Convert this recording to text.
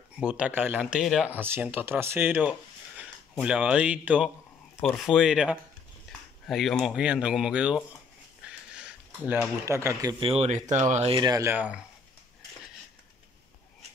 Butaca delantera, asiento trasero, un lavadito por fuera. Ahí vamos viendo cómo quedó. La butaca que peor estaba era la